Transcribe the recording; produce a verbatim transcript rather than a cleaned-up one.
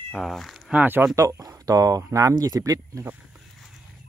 ห้าช้อนโต๊ะต่อน้ำยี่สิบลิตรนะครับ